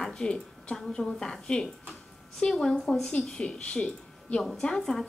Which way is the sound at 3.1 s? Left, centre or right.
Left.